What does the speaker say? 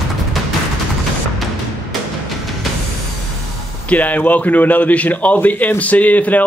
G'day and welcome to another edition of the MCDFNL.